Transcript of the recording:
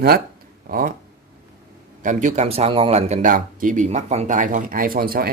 Hết. Đó. Cam trước cam sau ngon lành cành đào, chỉ bị mất vân tay thôi. iPhone 6s.